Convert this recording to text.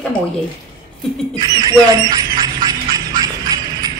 Cái mùi gì? Quên.